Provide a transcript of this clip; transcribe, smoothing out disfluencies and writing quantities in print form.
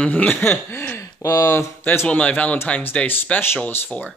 Well, that's what my Valentine's Day special is for.